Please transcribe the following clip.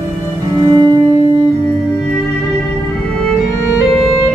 (no speech)